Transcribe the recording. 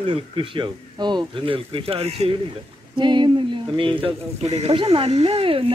നെൽകൃഷിയാവും. ഓ, പക്ഷെ നെൽകൃഷി ആരും ചെയ്യണില്ല. ചെയ്യുന്നില്ല. പക്ഷെ നല്ല.